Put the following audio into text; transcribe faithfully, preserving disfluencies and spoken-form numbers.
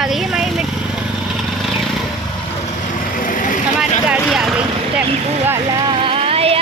आ गई हमारी हमारी गाड़ी आ गई, टेम्पू वाला।